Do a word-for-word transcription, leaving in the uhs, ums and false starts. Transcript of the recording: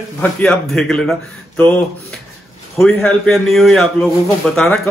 बाकी आप देख लेना। तो हुई हेल्प या नहीं हुई आप लोगों को बताना।